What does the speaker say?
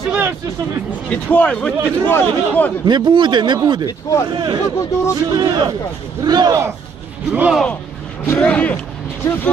Підходимо, підходимо, підходимо. Не буде, не буде. Раз, два, три, чотири.